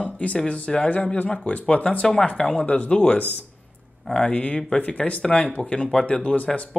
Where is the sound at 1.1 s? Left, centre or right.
Left.